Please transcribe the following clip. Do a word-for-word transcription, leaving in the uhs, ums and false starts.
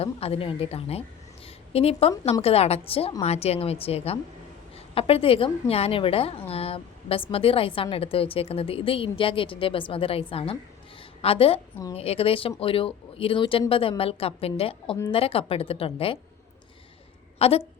അതിന് വേണ്ടിയിട്ടാണ്. ഇനിയിപ്പം നമുക്കിത് അടച്ച് മാറ്റി അങ്ങ് വെച്ചേക്കാം. അപ്പോഴത്തേക്കും ഞാനിവിടെ ബസ്മതി റൈസാണ് എടുത്ത് വെച്ചേക്കുന്നത്. ഇത് ഇന്ത്യ ഗേറ്റിന്റെ ബസ്മതി റൈസാണ്. അത് ഏകദേശം ഒരു ഇരുന്നൂറ്റൻപത് എം എൽ കപ്പിന്റെ ഒന്നര കപ്പ് എടുത്തിട്ടുണ്ട്. അത്.